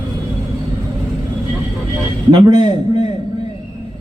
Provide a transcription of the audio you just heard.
നമ്മുടെ.